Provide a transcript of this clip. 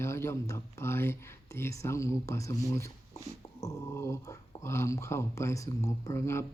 แล้วย่อมดับไป Tesaṃ vūpasamo sukho. ความเข้าไปสงบระงับ